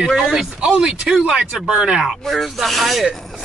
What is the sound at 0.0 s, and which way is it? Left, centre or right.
Speech, centre.